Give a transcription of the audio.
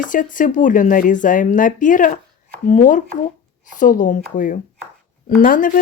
Цибулю нарізаємо на піра, моркву соломкою. На